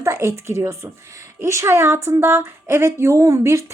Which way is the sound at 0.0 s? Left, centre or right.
Right.